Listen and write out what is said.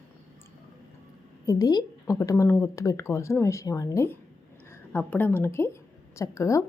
ఇది ఒకటి మనం గుర్తుపెట్టుకోవాల్సిన విషయం అండి. అప్పుడే మనకి చక్కగా.